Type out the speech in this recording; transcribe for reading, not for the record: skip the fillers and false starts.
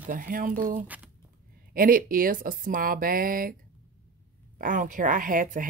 The handle, and it is a small bag. I don't care. I had to